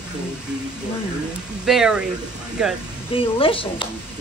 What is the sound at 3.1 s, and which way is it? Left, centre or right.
Speech, centre.